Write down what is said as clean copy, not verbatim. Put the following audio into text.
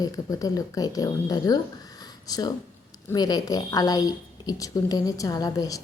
లేకపోతే లుక్ అయితే ఉండదు. సో మీరైతే అలా ఇచ్చుకుంటేనే చాలా బెస్ట్.